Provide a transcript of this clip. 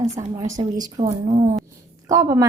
300 Swedish kronor ก็ประมาณ